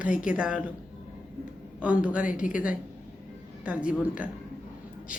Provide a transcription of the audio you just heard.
কোথায় গিয়ে দাঁড়ালো, অন্ধকারে ঢেকে যায় তার জীবনটা।